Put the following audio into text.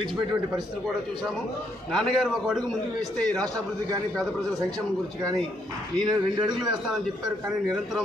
నిలిచిపోయేటువంటి పరిస్థితులు కూడా చూసాము. నాన్నగారు ఒక అడుగు ముందుకు వేస్తే ఈ రాష్ట్ర అభివృద్ధి కానీ పేద ప్రజల సంక్షేమం గురించి కానీ నేను 2 అడుగులు వేస్తానని చెప్పారు. కానీ నిరంతరం.